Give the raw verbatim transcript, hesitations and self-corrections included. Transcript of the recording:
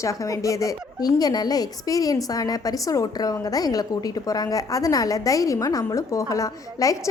ஆக வேண்டியது. இங்கே நல்ல எக்ஸ்பீரியன்ஸான பரிசல் ஓட்டுறவங்க தான் எங்களை கூட்டிகிட்டு போகிறாங்க. அதனால் தைரியமாக நம்மளும் போகலாம். லைஃப்.